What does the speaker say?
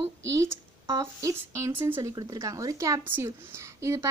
Each of its எண்ட்ஸ்ன்னு சொல்லி கொடுத்துருக்காங்க. ஒரு கேப்சியூல் இது.